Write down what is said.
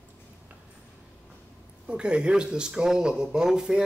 Okay, here's the skull of a bowfin.